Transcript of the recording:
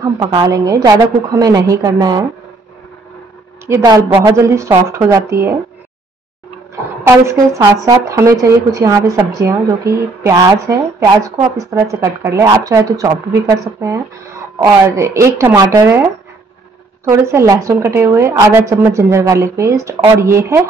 हम पका लेंगे, ज़्यादा कुक हमें नहीं करना है। ये दाल बहुत जल्दी सॉफ्ट हो जाती है। और इसके साथ साथ हमें चाहिए कुछ यहाँ पे सब्जियाँ, जो कि प्याज है। प्याज को आप इस तरह से कट कर लें, आप चाहे तो चॉप भी कर सकते हैं। और एक टमाटर है, थोड़े से लहसुन कटे हुए, आधा चम्मच ginger garlic paste, और ये है।